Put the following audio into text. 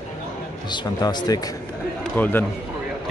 This is fantastic. Golden.